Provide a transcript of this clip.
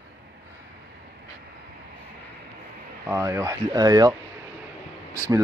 هاي واحد الآية، بسم الله.